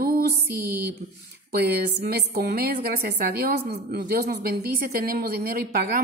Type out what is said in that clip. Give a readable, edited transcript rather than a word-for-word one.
Luz y pues mes con mes, gracias a Dios, Dios nos bendice, tenemos dinero y pagamos.